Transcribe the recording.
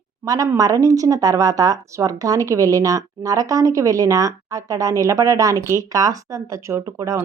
మనం మరణించిన తర్వాత స్వర్గానికి వెళ్ళినా నరకానికి వెళ్ళినా అక్కడ నిలబడడానికి కాస్తంత చోటు కూడా.